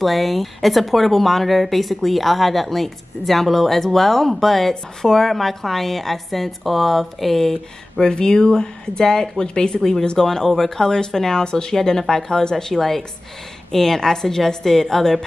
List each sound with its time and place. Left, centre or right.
0.0 s a woman's voice: centre
8.0 s speech: left
9.8 s a woman's voice: centre